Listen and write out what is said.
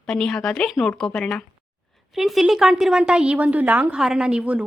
ಬನ್ನಿ ಹಾಗಾದರೆ ನೋಡ್ಕೊಬರೋಣ. ಫ್ರೆಂಡ್ಸ್, ಇಲ್ಲಿ ಕಾಣ್ತಿರುವಂಥ ಈ ಒಂದು ಲಾಂಗ್ ಹಾರನ ನೀವು.